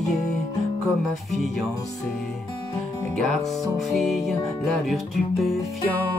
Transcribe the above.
Comme ma fiancée, garçon, fille, l'allure stupéfiante.